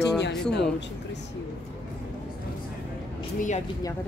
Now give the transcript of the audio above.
С умом. Да, очень красиво. Змея, бедняга.